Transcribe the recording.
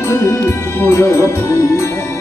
물어본다.